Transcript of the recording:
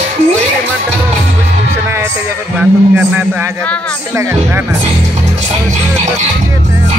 कोई भी मत डरो, कुछ पूछना है तो या फिर बात करना है तो आ जाता, खुशी लगा था ना। और उसमें बस ये।